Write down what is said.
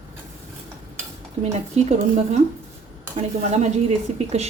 तुम्ही नक्की करून बघा आणि तुम्हाला माझी ही रेसिपी कशी